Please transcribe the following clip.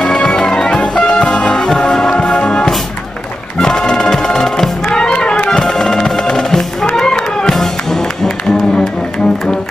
(no speech)